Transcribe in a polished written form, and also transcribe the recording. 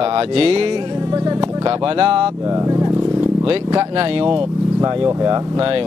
Aji, muka balak, rik Kak Nayuh. Nayuh ya. Nayuh.